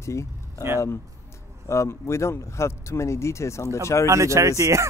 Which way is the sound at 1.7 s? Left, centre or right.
Left.